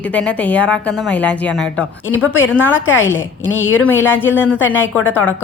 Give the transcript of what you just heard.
തന്നെ തയ്യാറാക്കുന്ന മൈലാഞ്ചിയാണ് കേട്ടോ. ഇനിയിപ്പോൾ പെരുന്നാളൊക്കെ ആയില്ലേ, ഇനി ഈ ഒരു മൈലാഞ്ചിയിൽ നിന്ന് തന്നെ ആയിക്കോട്ടെ തുടക്കം.